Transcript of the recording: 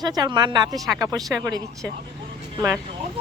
আর মার নাতে শাখা পরিষ্কার করে দিচ্ছে মার।